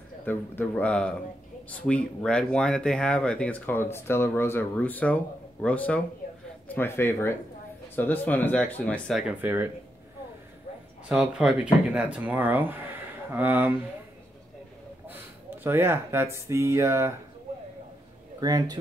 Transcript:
The sweet red wine that they have. I think it's called Stella Rosa Rosso. It's my favorite. So this one is actually my second favorite. So I'll probably be drinking that tomorrow. So yeah, that's the Grand Tour.